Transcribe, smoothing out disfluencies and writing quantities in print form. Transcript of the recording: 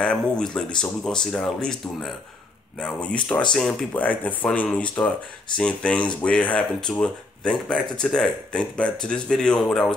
Movies lately, so we're gonna see that at least do now. Now, when you start seeing people acting funny, when you start seeing things where it happened to her, think back to today. Think back to this video and what I was